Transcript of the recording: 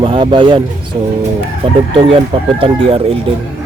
Mahaba yan. So padugtong yan papuntang DRL din.